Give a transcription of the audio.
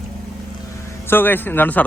So guys, എന്താണ്.